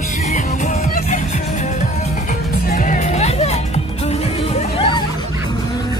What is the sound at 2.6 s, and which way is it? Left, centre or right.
Music, left.